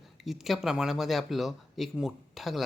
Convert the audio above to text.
इतक्या प्रमाणामध्ये आपलं एक मोठा ग्लास.